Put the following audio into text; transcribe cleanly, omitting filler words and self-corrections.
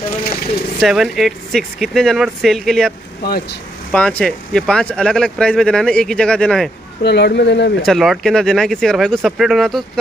786। कितने जानवर सेल के लिए आप? 5। 5 है। ये 5 अलग अलग प्राइस में देना है ना, एक ही जगह देना है? पूरा लॉट में देना है। अच्छा, लॉट के अंदर देना है। किसी अगर भाई को सेपरेट होना तो उसका।